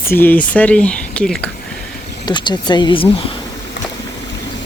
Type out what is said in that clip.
Цієї серії кілька, то ще цей візьму.